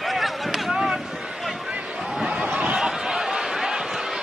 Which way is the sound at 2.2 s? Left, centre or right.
Right.